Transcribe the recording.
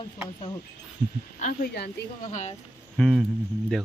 थोड़ा सा हो। आँखों जानती हो बाहर। देखो।